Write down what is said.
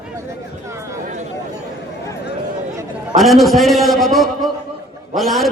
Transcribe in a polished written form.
అన్న, నువ్వు సైడ్ వెళ్ళాలా బాబు? వాళ్ళ ఆరు.